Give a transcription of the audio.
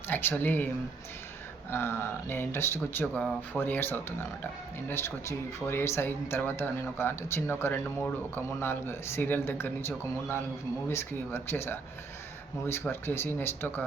Actually నేను ఇండస్ట్రీకి వచ్చి ఒక 4 ఇయర్స్ అవుతుంది అనమాట. ఇండస్ట్రీకి వచ్చి 4 ఇయర్స్ అయిన తర్వాత నేను ఒక అంటే చిన్న ఒక రెండు మూడు ఒక మూడు నాలుగు సీరియల్ దగ్గర నుంచి ఒక మూడు నాలుగు మూవీస్కి వర్క్ చేశాను. మూవీస్కి వర్క్ చేసి నెక్స్ట్ ఒక.